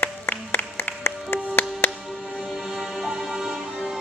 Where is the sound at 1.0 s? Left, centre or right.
Left.